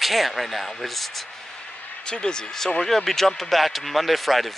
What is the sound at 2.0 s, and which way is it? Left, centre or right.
Speech, left.